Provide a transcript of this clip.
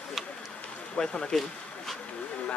វាយថនគេ។